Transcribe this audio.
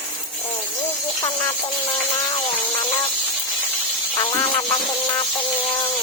Igigisa natin muna yung manok. Palalabasin natin yung